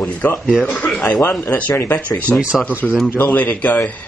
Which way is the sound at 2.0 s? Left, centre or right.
Left.